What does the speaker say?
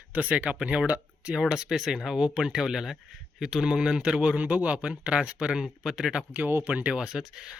तसं एक आपण एवढा एवढा स्पेस आहे ना, हा ओपन ठेवलेला आहे. इथून मग नंतर वरून बघू आपण, ट्रान्सपरंट पत्रे टाकू किंवा ओपन ठेवू असंच.